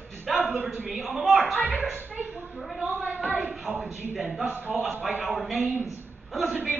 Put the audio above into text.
Didst thou deliver to me on the march? I never spake with her in all my life. How can she then thus call us by our names? Unless it be